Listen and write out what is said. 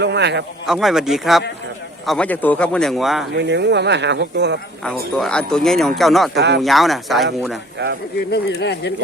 ลงมาครับ เอาห้อยหวัดดีครับ เอามาจากตัวครับมื้อเนี่ยงัว มือหนึ่งงัวมาหาหกตัวครับ เอาหกตัวอันตัวใหญ่นี่ของเจ้าเนาะตัวหูยาวนะสายหูนะ ครับ ยืนไม่มีนะเห็น